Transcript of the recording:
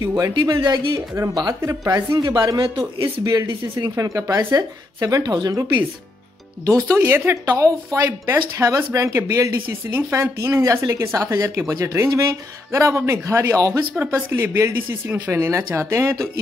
की वारंटी मिल जाएगी। अगर हम बात करें प्राइसिंग के बारे में तो इस BLDC ceiling fan का प्राइस है 7000 रुपीज। दोस्तों ये थे top 5 best Havells brand के BLDC ceiling fan 3000 से लेकर 7000 के बजट रेंज में। अगर आप अपने घर या ऑफिस पर्पस के लिए BLDC ceiling fan लेना चाहते हैं तो।